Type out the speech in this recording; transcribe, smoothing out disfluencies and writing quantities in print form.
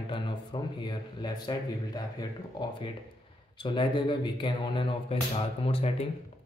Turn off from here left side, we will tap here to off it. So like that guys, we can on and off guys dark mode setting.